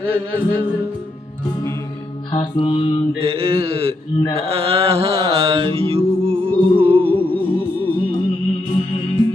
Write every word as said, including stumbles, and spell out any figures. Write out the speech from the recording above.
ฮัก เด้อนา อยู่